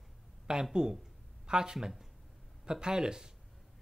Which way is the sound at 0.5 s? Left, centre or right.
Right.